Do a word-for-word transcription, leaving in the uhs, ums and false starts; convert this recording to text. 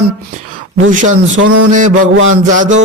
भूषण सोनवणे, भगवान जाधव.